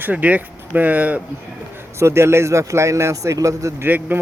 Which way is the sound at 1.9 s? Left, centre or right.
Right.